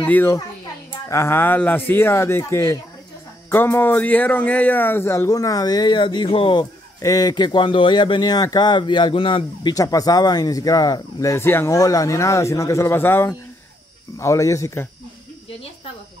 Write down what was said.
Ajá, las hijas de que, como dijeron ellas, alguna de ellas dijo que cuando ellas venían acá, y algunas bichas pasaban y ni siquiera le decían hola ni nada, sino que solo pasaban. Hola, Jessica. Yo ni estaba.